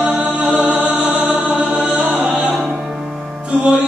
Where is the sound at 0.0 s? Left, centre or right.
Centre.